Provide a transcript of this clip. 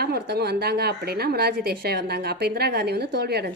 ஒருத்தவங்க வந்தாங்க அப்படின்னா மொரார்ஜி தேசாய் வந்தாங்க. அப்போ இந்திரா காந்தி வந்து தோல்வி அடைஞ்சாங்க.